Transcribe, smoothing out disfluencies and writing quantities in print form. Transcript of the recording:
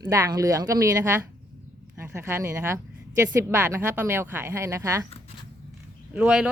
ด่างเหลืองก็มีนะคะ นะคะนี่นะคะ70 บาทนะคะป้าแมวขายให้นะคะ รวย